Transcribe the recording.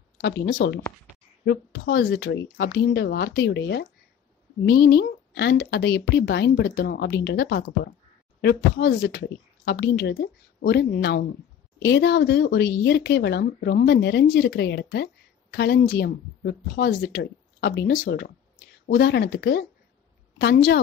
அப்படின்னு சொல்லணும். ரிப்பாசிட்டரி அப்படின்ற வார்த்தையுடைய மீனிங் அண்ட் அதை எப்படி பயன்படுத்தணும் அப்படின்றத பார்க்க போகிறோம். ரிப்பாசிட்டரி அப்படின்றது ஒரு நவுன். ஏதாவது ஒரு இயற்கை வளம் ரொம்ப நிறைஞ்சிருக்கிற இடத்த களஞ்சியம், ரிப்பாசிட்டரி அப்படின்னு சொல்கிறோம். உதாரணத்துக்கு தஞ்சாவூர்.